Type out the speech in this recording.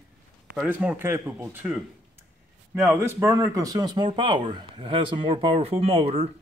but it's more capable too. Now, this burner consumes more power. It has a more powerful motor.